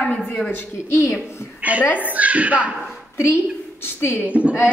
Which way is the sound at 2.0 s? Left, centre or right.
Right.